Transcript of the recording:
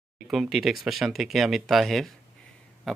আলাইকুম, টিটেক্স ফ্যাশন থেকে আমি তাহের।